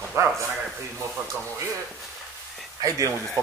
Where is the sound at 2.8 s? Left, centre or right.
Right.